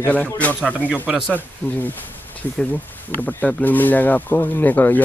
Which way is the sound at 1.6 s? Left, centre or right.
Left.